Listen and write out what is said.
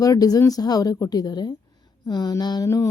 Design ಸಹ ಅವರೇ ಕೊಟ್ಟಿದ್ದಾರೆ. ನಾನು.